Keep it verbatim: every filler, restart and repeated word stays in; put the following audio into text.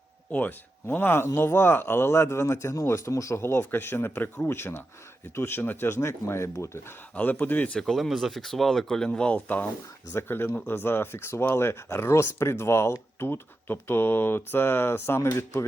Ось, вона нова, але ледве натягнулась, тому що головка ще не прикручена. І тут ще натяжник має бути. Але подивіться, коли ми зафіксували колінвал там, заколін... зафіксували розпредвал тут, тобто це саме відповідальне.